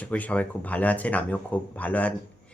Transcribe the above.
আশা করি সবাই খুব ভালো আছেন, আমিও খুব ভালো।